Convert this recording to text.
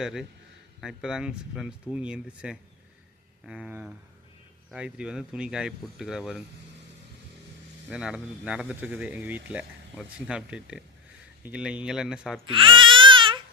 நான் இப்போ தாங்க ஃப்ரெண்ட்ஸ் தூங்கி எழுந்திரிச்சேன். காயத்ரி வந்து துணி காய போட்டுக்கிறா பாருங்க. இதான் நடந்துட்டுருக்குது எங்கள் வீட்டில் ஒரு சின்ன அப்டேட்டு. இல்லை, நீங்களாம் என்ன சாப்பிட்டீங்க?